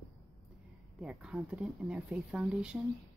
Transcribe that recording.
They are confident in their faith foundation.